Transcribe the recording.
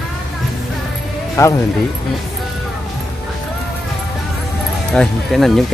Khá là huyền bí. Đây, cái là những.